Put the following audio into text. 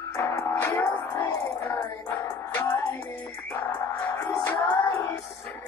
You've been uninvited, 'cause all you